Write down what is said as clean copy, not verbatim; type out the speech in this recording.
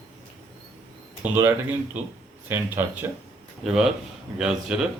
সুন্দর একটা কিন্তু সেন্ট ছাড়ছে। এবার গ্যাস ঝেড়ে।